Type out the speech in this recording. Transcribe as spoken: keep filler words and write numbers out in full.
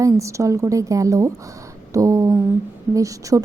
Install করে গেল। তো বেশ ছোট।